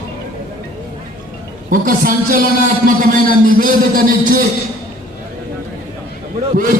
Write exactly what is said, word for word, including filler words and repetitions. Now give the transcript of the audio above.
ఒక సంచలనాత్మకమైన నివేదికనిచ్చి.